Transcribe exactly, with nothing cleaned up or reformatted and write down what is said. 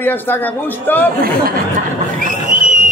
Están a gusto.